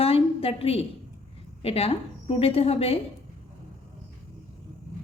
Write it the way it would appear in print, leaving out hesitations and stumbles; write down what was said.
Climb the tree, এটা টুডেতে হবে।